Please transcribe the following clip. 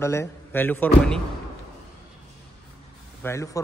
है, value for money, value for.